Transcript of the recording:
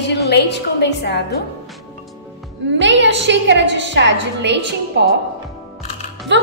De leite condensado, meia xícara de chá de leite em pó.